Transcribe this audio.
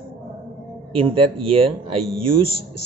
In that year, I used